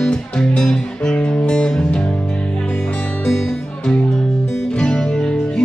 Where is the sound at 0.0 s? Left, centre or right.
Centre.